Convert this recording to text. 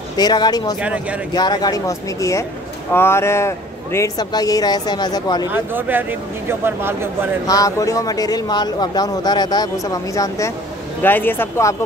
13 गाड़ी मौसमी, 11 गाड़ी मौसमी की है। और रेट सबका यही रहा है, same as a quality. 2 रुपये नीचे ऊपर माल के ऊपर है। हाँ, according of material mall up down होता रहता है, वो सब हम ही जानते हैं। गाइस ये सबको आपको।